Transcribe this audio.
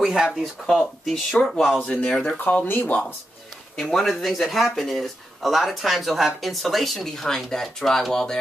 We have these short walls in there. They're called knee walls. And one of the things that happen is a lot of times they'll have insulation behind that drywall there.